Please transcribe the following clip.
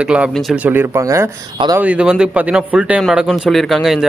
அப்படின்னு சொல்லியிருப்பாங்க. அதாவது இது வந்து பார்த்தீங்கன்னா ஃபுல் டைம் நடக்கும்னு சொல்லியிருக்காங்க. இந்த.